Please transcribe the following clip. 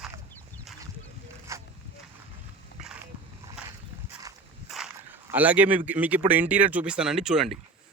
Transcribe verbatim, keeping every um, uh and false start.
అలాగే మీకు మీకు ఇప్పుడు ఇంటీరియర్ చూపిస్తానండి, చూడండి.